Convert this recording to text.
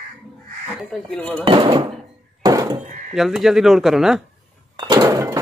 जल्दी जल्दी लोड करो ना।